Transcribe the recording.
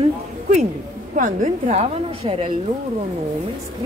Quindi quando entravano c'era il loro nome scritto.